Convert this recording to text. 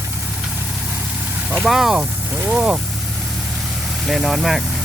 เบาๆโอ้ แน่นอนมาก